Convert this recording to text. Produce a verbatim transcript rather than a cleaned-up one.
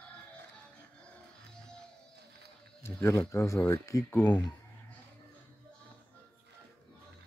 Aquí es la casa de Kiko.